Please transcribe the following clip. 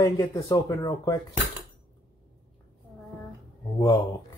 And get this open real quick. Whoa.